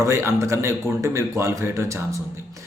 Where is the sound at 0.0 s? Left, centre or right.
Right.